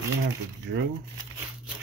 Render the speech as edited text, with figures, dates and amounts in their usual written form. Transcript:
You're gonna have to drill.